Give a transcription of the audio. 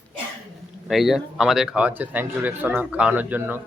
এই যে আমাদের খাওয়াচ্ছে, thank you Rexona খাওয়ানোর জন্য।